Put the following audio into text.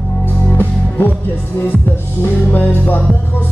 Որ քեզնից դրսում են վատը։